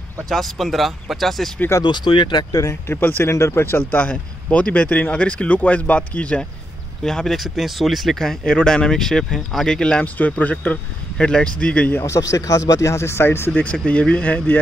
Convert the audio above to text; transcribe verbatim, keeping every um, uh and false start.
पचास पंद्रह पचास एच पी का दोस्तों ये ट्रैक्टर है, ट्रिपल सिलेंडर पर चलता है, बहुत ही बेहतरीन। अगर इसकी लुक वाइज बात की जाए तो यहाँ पे देख सकते हैं सोलिस लिखा है, एरोडायनामिक शेप है, आगे के लैंप्स जो है प्रोजेक्टर हेडलाइट्स दी गई है। और सबसे खास बात यहाँ से साइड से देख सकते हैं ये भी है दिया।